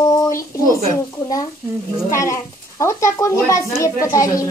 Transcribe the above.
Резинку, да? Старая. А вот такой мне браслет подарили.